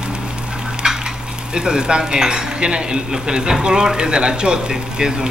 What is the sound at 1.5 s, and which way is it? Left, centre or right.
Speech, right.